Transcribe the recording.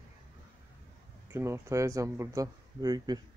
Günortayacan burada böyük bir.